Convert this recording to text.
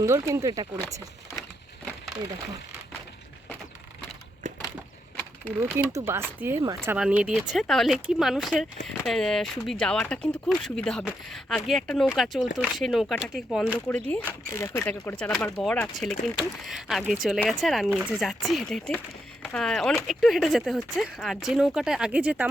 সুন্দর কিন্তু এটা করেছে। এই দেখো, পুরো কিন্তু বাঁশ দিয়ে মাচা বানিয়ে দিয়েছে। তাহলে কি মানুষের যাওয়াটা কিন্তু খুব সুবিধা হবে। আগে একটা নৌকা চলতো, সে নৌকাটাকে বন্ধ করে দিয়ে এই দেখো এটাকে করেছে। আর আমার বর আর ছেলে কিন্তু আগে চলে গেছে, আর আমি এই যে যাচ্ছি হেঁটে হেঁটে। অনেক একটু হেঁটে যেতে হচ্ছে। আর যে নৌকাটা আগে যেতাম।